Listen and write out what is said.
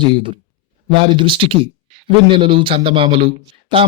చేయుదురు. వారి దృష్టికి వెన్నెలలు చందమామలు.